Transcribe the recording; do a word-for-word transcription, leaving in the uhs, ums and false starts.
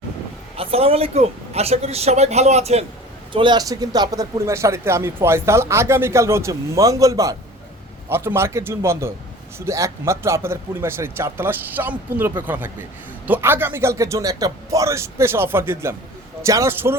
আসসালামু আলাইকুম, আশা করি সবাই ভালো আছেন। চলে আসছে কিন্তু আপনাদের পূর্ণিমার শাড়িতে আমি ফয়সাল। আগামীকাল রোজ মঙ্গলবার, অত মার্কেট জুন বন্ধ, শুধু একমাত্র আপনাদের পূর্ণিমার শাড়ি চারতলা সম্পূর্ণরূপে খোলা থাকবে। তো আগামীকালকের জন্য একটা বড় স্পেশাল অফার দিয়ে দিলাম। যারা শোরুম।